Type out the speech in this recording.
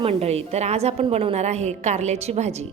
मंडळी, तर आज आपण बनवणार आहे कारल्याची भाजी.